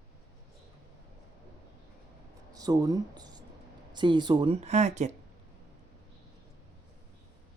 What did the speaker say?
04057